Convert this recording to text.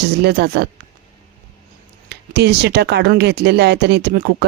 शिजले जातात. 3 शिट्ट्या काढून घेतलेल्या आहेत आणि इथे मी कुकर.